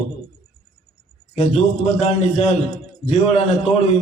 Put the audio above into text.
કે જૂક બંધારણની જેલ જીવડાને તોડવી.